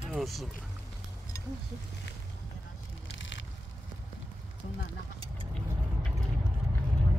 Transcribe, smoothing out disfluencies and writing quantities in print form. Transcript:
是。